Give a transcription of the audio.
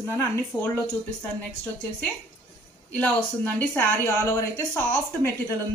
అన్ని ఫోల్డ్లో చూపిస్తాను. నెక్స్ట్ వచ్చేసి ఇలా వస్తుందండి శారీ ఆల్ ఓవర్ అయితే సాఫ్ట్ మెటీరియల్ ఉంది.